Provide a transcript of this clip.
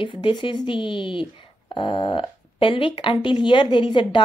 If this is the pelvic, until here there is a